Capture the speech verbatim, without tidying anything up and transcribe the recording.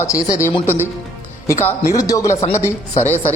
చేసేదేముంటుంది? ఇక నిరుద్యోగుల సంగతి సరే సరి.